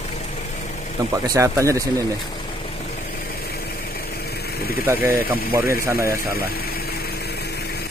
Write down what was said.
Tempat kesehatannya di sini nih. Jadi kita ke kampung barunya di sana ya, salah.